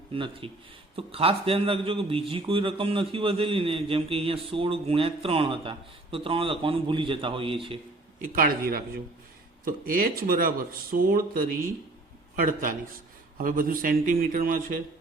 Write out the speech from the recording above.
નથી. તો ખાસ ધ્યાન રાખજો કે બીજી કોઈ રકમ નથી વધેલી ને. જેમ કે અહીંયા 16 ગુણ્યા 3 હતા, તો 3 લખવાનું ભૂલી જતા હોઈએ છીએ, એ કાળજી રાખજો. તો એચ બરાબર 16 તરી 48. હવે બધું સેન્ટીમીટરમાં છે.